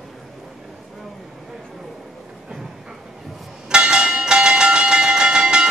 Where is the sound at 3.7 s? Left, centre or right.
Centre.